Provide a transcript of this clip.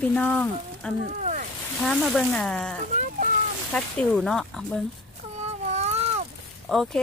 พี่น้อง พามาเบิ่งผักติ้วเนาะ เบิ่ง โอเค